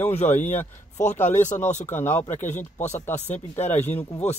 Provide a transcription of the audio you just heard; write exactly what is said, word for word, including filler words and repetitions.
Um joinha, fortaleça nosso canal para que a gente possa estar sempre interagindo com você.